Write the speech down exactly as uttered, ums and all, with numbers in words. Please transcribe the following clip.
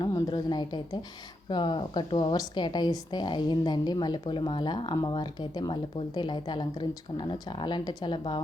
ముందు రోజు నైట్ అయితే ఒక టూ అవర్స్ కేటాయిస్తే అయ్యిందండి మల్లెపూల మాల. అమ్మవారికి అయితే మల్లెపూలతో ఇలా అయితే అలంకరించుకున్నాను. చాలా అంటే చాలా బాగుంది.